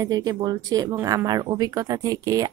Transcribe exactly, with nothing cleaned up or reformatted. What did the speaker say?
আপনাদেরকে বলছি এবং আমার অভিজ্ঞতা থেকে।